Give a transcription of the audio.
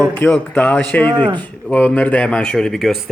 Yok yok, daha şeydik. Onları da hemen şöyle bir göstereyim.